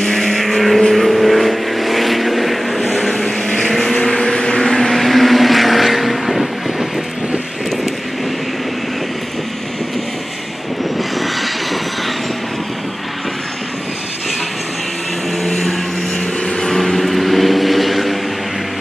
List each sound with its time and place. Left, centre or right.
0.0 s vehicle: centre
3.1 s vehicle: centre
11.0 s vehicle: centre
15.4 s a sound: centre
16.6 s vehicle: centre